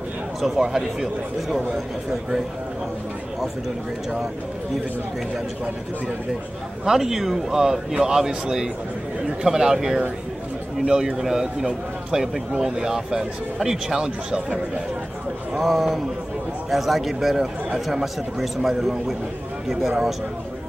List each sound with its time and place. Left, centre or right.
0.4 s a man's voice: centre
6.8 s a man's voice: centre
15.6 s a man's voice: centre